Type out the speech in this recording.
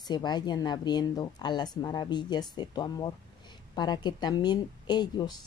Se vayan abriendo a las maravillas de tu amor, para que también ellos.